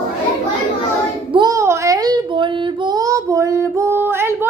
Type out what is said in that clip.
بو البل بو بل بو البل.